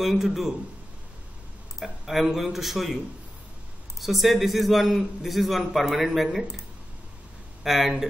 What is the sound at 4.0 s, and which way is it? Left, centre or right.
A man's voice, centre.